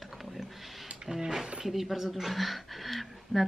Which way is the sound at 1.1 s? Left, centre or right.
Centre.